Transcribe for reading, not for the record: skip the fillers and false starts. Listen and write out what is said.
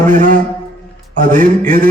అదేం.